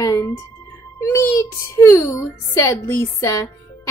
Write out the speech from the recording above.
Me too, said Lisa.